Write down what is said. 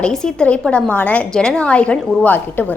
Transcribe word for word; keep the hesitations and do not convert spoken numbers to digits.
கடைசி திரைப்படமான ஜனநாயகன் உருவாக்கிட்டு.